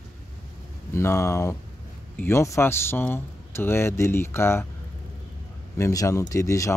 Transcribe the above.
Nan yon fason trè delika, menm jan nou te deja.